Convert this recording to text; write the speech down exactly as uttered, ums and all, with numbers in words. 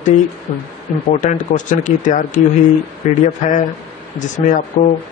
ही important question की तैयार की हुई P D F है, जिसमें आपको।